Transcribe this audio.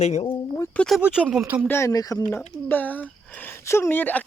นี่ โอ้ย เพื่อท่านผู้ชมผมทำได้นะครับนะ บ้า ช่วงนี้